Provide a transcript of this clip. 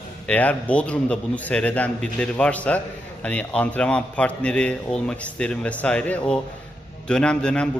Eğer Bodrum'da bunu seyreden birileri varsa hani antrenman partneri olmak isterim vesaire, o dönem dönem.